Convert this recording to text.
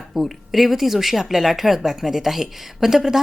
नागपूर. रेवती जोशी आपल्याला ठळक बातम्या देत आहे. पंतप्रधान.